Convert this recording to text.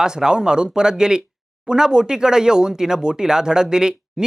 Round मारून परत गेली. पुन्हा बोटीकडे येऊन तिनं बोटीला धडक दिली.